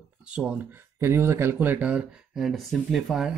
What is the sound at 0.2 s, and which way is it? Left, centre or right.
Speech, centre.